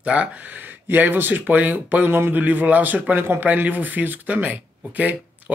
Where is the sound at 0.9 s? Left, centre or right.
Right.